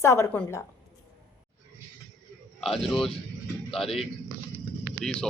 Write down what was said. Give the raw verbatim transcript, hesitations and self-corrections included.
સાવરકુંડલા. આજરોજ તારીખ ત્રીસ.